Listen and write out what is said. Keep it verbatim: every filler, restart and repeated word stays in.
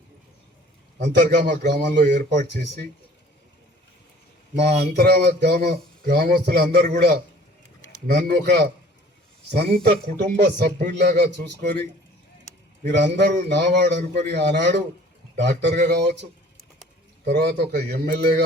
అంతర్గాం గ్రామంలో ఏర్పాటు చేసి, మా అంతర్గాం గ్రామ గ్రామస్తులందరూ కూడా నన్ను ఒక సొంత కుటుంబ సభ్యుల్లాగా చూసుకొని, మీరందరూ నావాడు అనుకొని, ఆనాడు డాక్టర్గా కావచ్చు, తర్వాత ఒక ఎమ్మెల్యేగా.